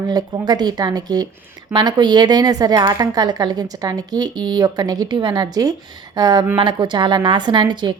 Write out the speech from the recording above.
మనల్ని కృంగతీయటానికి, మనకు ఏదైనా సరే ఆటంకాలు కలిగించటానికి ఈ యొక్క నెగిటివ్ ఎనర్జీ మనకు చాలా నాశనాన్ని.